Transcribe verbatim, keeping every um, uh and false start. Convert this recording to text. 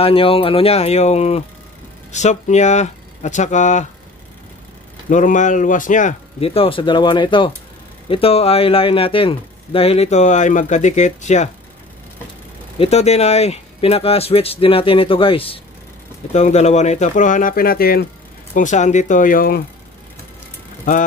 Yung ano niya, yung soft niya at saka normal wash niya dito sa dalawa na ito. Ito ay line natin dahil ito ay magkadikit siya. Ito din ay pinaka-switch din natin ito guys. Itong dalawa na ito. Pero hanapin natin kung saan dito yung uh,